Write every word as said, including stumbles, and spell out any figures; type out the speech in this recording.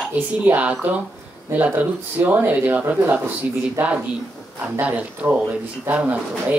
Esiliato, nella traduzione vedeva proprio la possibilità di andare altrove, visitare un altro paese.